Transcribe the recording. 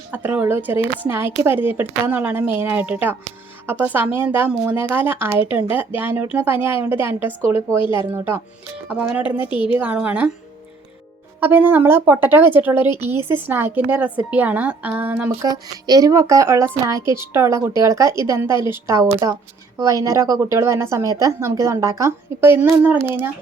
അത്രേ ഉള്ളൂ. ചെറിയൊരു സ്നാക്ക് പരിചയപ്പെടുത്തുക എന്നുള്ളതാണ് മെയിനായിട്ട് കേട്ടോ. അപ്പോൾ സമയം എന്താ 3:15 ആയിട്ടുണ്ട്. ധ്യാനൂട്ടിന് പനി ആയതുകൊണ്ട് ധ്യാനൂട്ടൻ സ്കൂളിൽ പോയില്ലായിരുന്നു കേട്ടോ. അപ്പോൾ അവനോടിരുന്ന് TV കാണുവാണ്. അപ്പോൾ ഇന്ന് നമ്മൾ പൊട്ടറ്റോ വെച്ചിട്ടുള്ളൊരു ഈസി സ്നാക്കിന്റെ റെസിപ്പിയാണ്. നമുക്ക് എരിവൊക്കെ ഉള്ള സ്നാക്ക് ഇഷ്ടമുള്ള കുട്ടികൾക്ക് ഇതെന്തായാലും ഇഷ്ടമാവും കേട്ടോ. അപ്പോൾ വൈകുന്നേരമൊക്കെ കുട്ടികൾ വരുന്ന സമയത്ത് നമുക്കിത് ഉണ്ടാക്കാം. ഇപ്പോൾ ഇന്നെന്ന് പറഞ്ഞു കഴിഞ്ഞാൽ